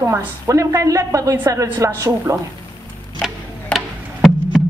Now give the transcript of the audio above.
Tumas. Wanem kain lek bai go insait lo disla su blong em?